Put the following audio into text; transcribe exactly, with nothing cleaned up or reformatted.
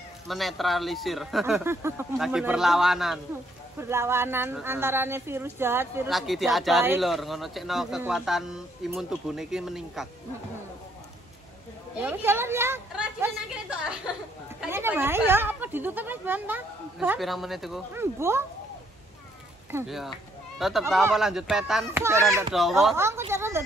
Menetralisir. Lagi berlawanan. Berlawanan antarane virus jahat, virus Lagi diajari, baik. Lur, ngono cekno kekuatan imun tubuh niki meningkat. Ya wis jalan ya. Rajin nang kene to. Ini wae ya, apa ditutup wis ban ta? Wis pirang menit iku? Embuh. Iya. Tetep ta apa lanjut petan, sing rada dawa. Oh, aku cara.